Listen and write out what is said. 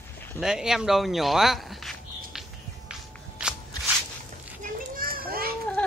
Đấy, em đầu nhỏ.